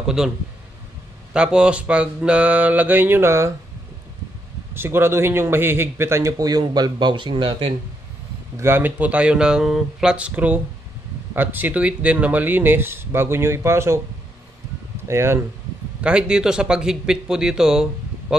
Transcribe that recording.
Ko doon. Tapos pag nalagay nyo na, siguraduhin yung mahihigpitan nyo po yung valve housing natin. Gamit po tayo ng flat screw at see to it din na malinis bago nyo ipasok. Ayan. Kahit dito sa paghigpit po dito, huwag